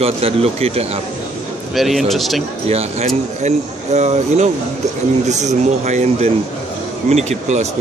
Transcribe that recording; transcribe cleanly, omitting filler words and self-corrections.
Got that locator app. Very interesting. Yeah, and you know, I mean, this is more high end than Minikit Plus.